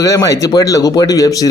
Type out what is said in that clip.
सगळे माहितीपट, लघुपट, वेब.